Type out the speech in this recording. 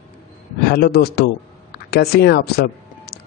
Hello दोस्तों, कैसे हैं आप सब।